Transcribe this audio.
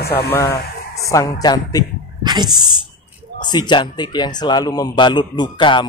Sama sang cantik, si cantik yang selalu membalut luka.